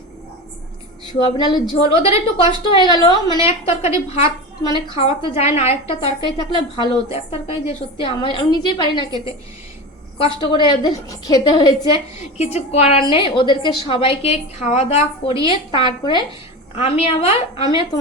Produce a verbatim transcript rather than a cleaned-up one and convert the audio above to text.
Soybean আলুর ঝোল। ওদের একটু কষ্ট হয়ে গেল, মানে এক তরকারি ভাত মানে খাওয়া তো যায় না, আরেকটা তরকারি থাকলে ভালো হতো। এক তরকারি দিয়ে সত্যি আমার, আমি নিজেই পারি না খেতে, কষ্ট করে ওদের খেতে হয়েছে, কিছু করার নেই। ওদেরকে সবাইকে খাওয়া দাওয়া করিয়ে তারপরে আমি আবার আমি আর।